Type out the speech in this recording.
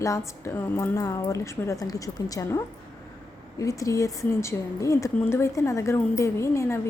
Last మొన్న వరలక్ష్మి వ్రతంకి చూపించాను. ఇవి 3 ఇయర్స్ నుంచి అండి. ఇంతకు ముందు అయితే నా దగ్గర ఉండేవి, నేను అవి.